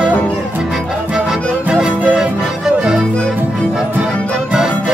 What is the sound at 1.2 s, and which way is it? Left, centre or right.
Music, centre.